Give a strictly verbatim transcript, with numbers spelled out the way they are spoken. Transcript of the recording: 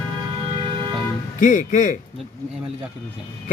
K K? M L A Zakir Hossain.